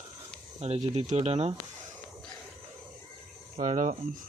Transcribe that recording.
আর এই যে দ্বিতীয় ডানা, পায়রাটা।